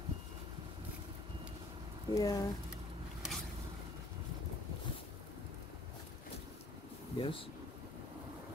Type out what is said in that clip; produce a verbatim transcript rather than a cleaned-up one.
Yeah. Yes.